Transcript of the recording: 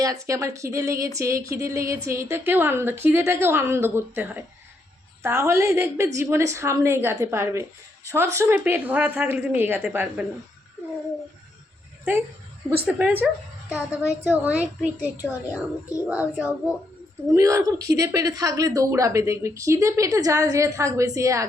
আজকে আমার খিদে লেগেছে, খিদে লেগেছে, এটাকেও আনন্দ, খিদেটাকেও আনন্দ করতে হয়। তাহলেই দেখবে জীবনে সামনে এগাতে পারবে। সবসময় পেট ভরা থাকলে তুমি এগাতে পারবে না। তাই বুঝতে পেরেছো? দাদাভাই তো অনেক পিঠে চলে, আমি কিভাবে যাবো? তুমি ওরকম খিদে পেটে থাকলে দৌড়াবে, দেখবে খিদে পেটে যা যে থাকবে সে।